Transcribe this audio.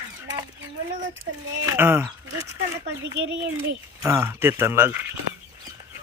నాకు ముళ్ళు గుచ్చుకుంది. గుచ్చుకుంది, కొద్దిగా ఇరిగింది. తీస్తాను లాగు.